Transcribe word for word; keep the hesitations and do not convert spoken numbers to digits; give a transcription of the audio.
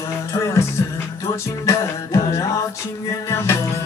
褪了色，多情的打扰，请原谅我。